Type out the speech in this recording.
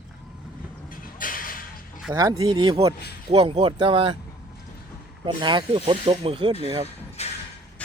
สถานที่ดีโพดกว้างโพดแต่ว่า ปัญหาคือฝนตกเมื่อคืนนี่ครับ